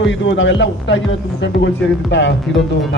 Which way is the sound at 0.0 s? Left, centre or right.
Left.